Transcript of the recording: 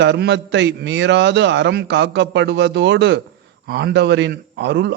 தர்மத்தை மீறாது அறம் காக்கப்படுவதோடு ஆண்டவரின் அருள்.